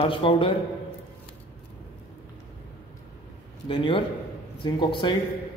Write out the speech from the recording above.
Starch powder, then your zinc oxide.